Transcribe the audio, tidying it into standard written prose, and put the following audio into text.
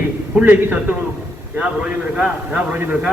பிள்ளைக்கு சத்துணவு ஏதாவது பிரயோஜனம் இருக்கா? ஏதாவது பிரயோஜனம் இருக்கா?